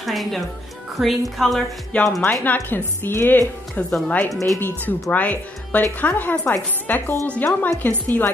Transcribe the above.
Kind of cream color. Y'all might not can see it because the light may be too bright, but it kind of has like speckles. Y'all might can see like